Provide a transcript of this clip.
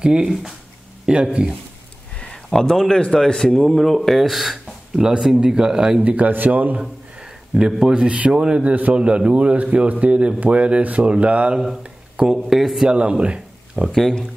Aqui e aqui. A donde está esse número es la indicación de posiciones de soldaduras que usted puede soldar con este alambre, ¿ok?